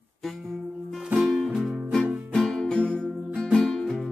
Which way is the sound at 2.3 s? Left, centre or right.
Centre.